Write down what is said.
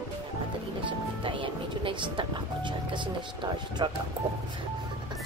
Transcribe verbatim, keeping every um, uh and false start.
Madali na siya makita. Ayan, medyo na-stuck ako dyan kasi na-starstruck ako.